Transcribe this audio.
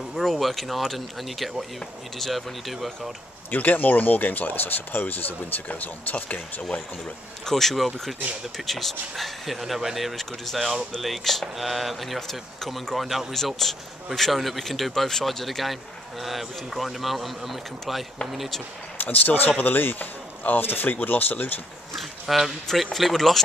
We're all working hard, and you get what you deserve when you do work hard. You'll get more and more games like this, I suppose, as the winter goes on. Tough games away on the road. Of course you will, because the pitch is nowhere near as good as they are up the leagues, and you have to come and grind out results. We've shown that we can do both sides of the game. We can grind them out and we can play when we need to. And still top of the league after Fleetwood lost at Luton. Fleetwood lost.